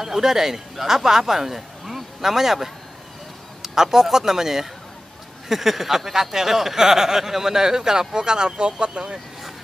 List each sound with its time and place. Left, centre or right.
0.0 s speech: centre